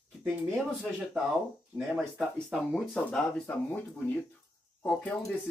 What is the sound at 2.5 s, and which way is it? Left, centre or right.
Speech, centre.